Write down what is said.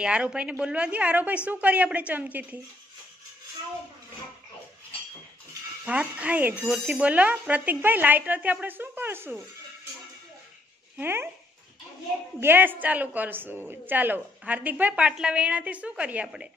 આરોભાઈને બોલવા દો. આરોભાઈ, શું કરીએ આપણે ચમચીથી? ભાત ખાઈએ. જોરથી બોલો. પ્રતિકભાઈ, લાઇટરથી આપણે શું કરશું? હે, ગેસ ચાલુ કરશું. ચાલો હાર્દિકભાઈ, પાટલા વેણાથી શું કરીએ આપણે?